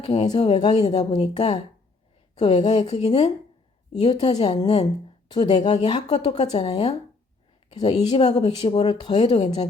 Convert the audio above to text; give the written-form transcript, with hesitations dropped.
형에서 외곽이 되다 보니까 그 외곽의 크기는 이웃하지 않는 두 내각의 합과 똑같잖아요. 그래서 20하고 115를 더해도 괜찮.